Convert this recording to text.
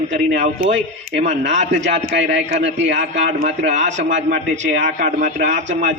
કરીને આવતો હોય, એમાં નાત જાત કાંઈ રાખ્યા નથી. આ કાર્ડ માત્ર આ સમાજ માટે છે, આ કાર્ડ માત્ર આ સમાજ.